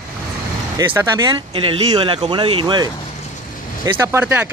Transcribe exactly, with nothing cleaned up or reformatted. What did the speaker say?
Está también en el Lido, en la Comuna diecinueve. Esta parte de acá.